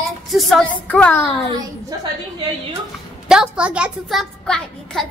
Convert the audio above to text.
To subscribe. Just I didn't hear you. Don't forget to subscribe because.